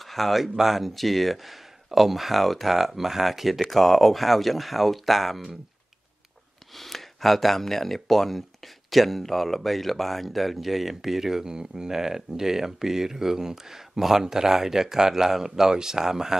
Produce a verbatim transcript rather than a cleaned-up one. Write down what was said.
ហើយបានជាអ៊ំហៅថាមហាឃាតករ។ អ៊ំហៅអញ្ចឹងហៅតាមហៅតាមអ្នកនិពន្ធចិនដ៏ល្បីល្បាញ ដែលនិយាយអំពីរឿងនិយាយអំពីរឿងមហន្តរាយដែលកើតឡើងដោយសារមហា